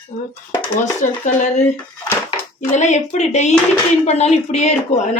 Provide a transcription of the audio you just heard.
Poster colour, இதெல்லாம் எப்படி daily clean பண்ணாலும் இப்படியே இருக்கும். அதனால்.